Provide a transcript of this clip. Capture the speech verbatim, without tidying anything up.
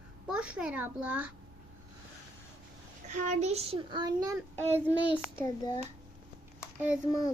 Boş ver abla. Kardeşim, annem ezme istedi. Ezme.